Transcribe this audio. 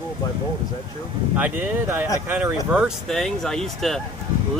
By boat, is that true? I did. I kind of reversed things. I used to